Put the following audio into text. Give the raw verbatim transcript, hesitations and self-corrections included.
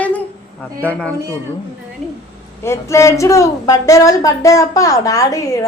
అద్దని అంటుర్రు. ఎట్లా ఏడ్చుడు? బర్త్డే రోజు బర్త్డే తప్ప డాడీ.